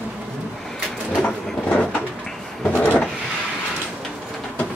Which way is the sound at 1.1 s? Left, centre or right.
Left.